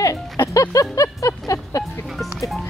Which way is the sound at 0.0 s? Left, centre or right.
Left.